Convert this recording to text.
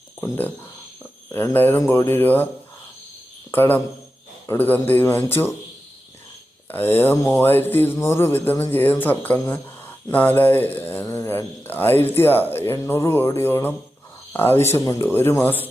കൊണ്ട് 2000 കോടി രൂപ കടം എടുക്കാൻ തീരുമാനിച്ചു. അതായത് 3200 വിതരണം ചെയ്യാൻ സർക്കാരിന് 1800 കോടിയോളം ആവശ്യമുണ്ട് ഒരു മാസം.